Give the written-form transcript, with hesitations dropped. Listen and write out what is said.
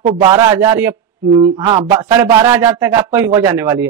12,000 या हाँ 12,500 तक आपको ही हो जाने वाली है।